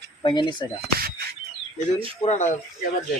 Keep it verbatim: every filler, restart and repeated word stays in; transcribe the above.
ভেঙে নিচ্ছে গা। এই জন্য পুরাটা এবার।